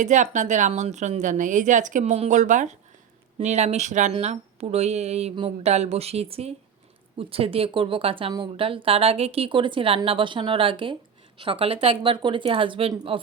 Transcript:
এই যে আপনাদের আমন্ত্রণ জানাই। এই যে আজকে মঙ্গলবার, নিরামিষ রান্না, পুরোই এই মুগ ডাল বসিয়েছি, উচ্ছে দিয়ে করব কাঁচা মুগ ডাল। তার আগে কি করেছি, রান্না বসানোর আগে সকালে তো একবার করেছি, হাজব্যান্ড।